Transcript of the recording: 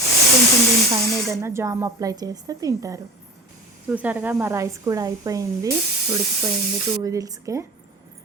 కొంచెం దీనిపైన ఏదైనా జామ్ అప్లై చేస్తే తింటారు. చూసారుగా, మా రైస్ కూడా అయిపోయింది, ఉడికిపోయింది 2 విజిల్స్కే.